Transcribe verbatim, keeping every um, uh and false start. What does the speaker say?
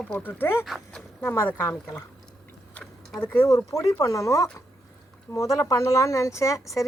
போட்டுட்டு நம்ம அதை காமிக்கலாம். அதுக்கு ஒரு பொடி பண்ணணும். முதல்ல பண்ணலான்னு நினச்சேன், சரி.